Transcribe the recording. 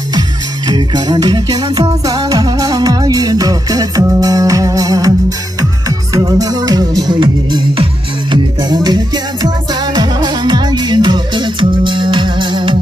དུས་དཀར་འདི་སྐྱིད་འཚོ་ས་ང་ཡི་འབྲོག་གི་འཚོ་བ། སོ་ཡེ། དུས་དཀར་འདི་སྐྱིད་འཚོ་ས་ང་ཡི་འབྲོག་གི་འཚོ་བ།